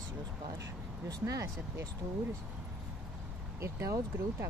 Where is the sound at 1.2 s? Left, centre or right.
Right.